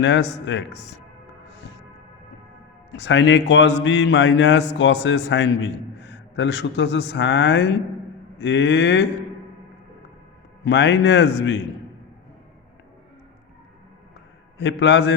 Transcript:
Minus x, sine A cos B minus cos A sine B। তাহলে সূত্র হচ্ছে sine A minus B, A plus A।